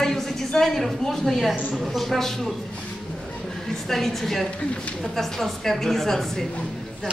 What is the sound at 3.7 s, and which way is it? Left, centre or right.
A woman's voice, centre.